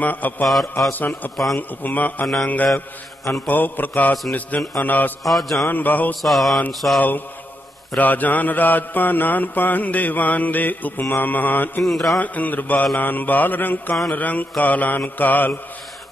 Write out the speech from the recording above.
अपार आसन अपांग उपमा अनंग अनपौ प्रकाश निस्दिन अनास आजान बाहो साहान साहो। राजान राज पानान पान देवान दे उपमा महान इंद्रा इंद्र बालान बाल रंग कान रंग कालान काल।